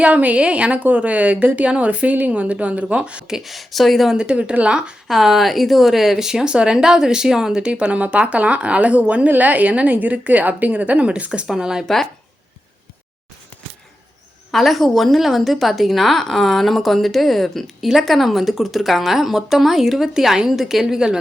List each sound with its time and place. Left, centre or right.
0.0 s a woman's voice: right
3.2 s speech: centre
3.5 s a woman's voice: centre
4.1 s speech: right
5.0 s speech: centre
7.6 s a woman's voice: right
11.4 s speech: centre
14.5 s a woman's voice: centre
20.8 s speech: centre